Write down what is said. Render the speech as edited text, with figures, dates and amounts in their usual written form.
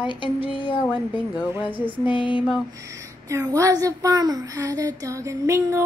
Bingo, and Bingo was his name. Oh. There was a farmer had a dog and Bingo.